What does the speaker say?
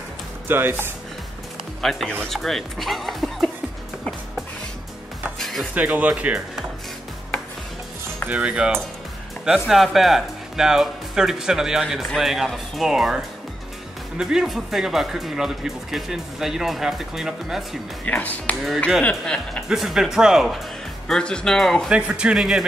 Dice. I think it looks great. Let's take a look here. There we go. That's not bad. Now, 30% of the onion is laying on the floor. And the beautiful thing about cooking in other people's kitchens is that you don't have to clean up the mess you make. Yes. Very good. This has been Pro versus No. Thanks for tuning in.